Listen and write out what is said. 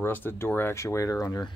Rusted door actuator on your